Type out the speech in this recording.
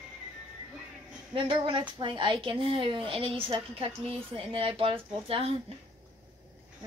Remember when I was playing Ike and then you second cucked me and then I brought us both down?